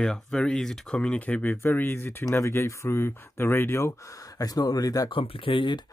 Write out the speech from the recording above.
Very easy to communicate with, very easy to navigate through the radio. It's not really that complicated.